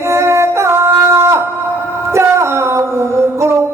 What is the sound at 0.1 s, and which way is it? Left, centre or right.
Singing, right.